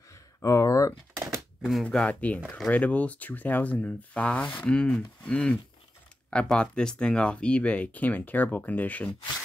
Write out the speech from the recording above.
Alright. Then we've got The Incredibles 2005. I bought this thing off eBay. Came in terrible condition.